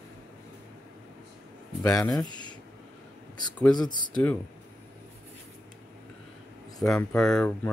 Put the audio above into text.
Vanish. Exquisite Stew. Vampire.